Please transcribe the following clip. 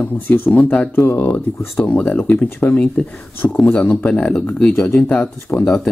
Un consiglio sul montaggio di questo modello qui, principalmente su come usando un pennello grigio argentato si può andare a ottenere.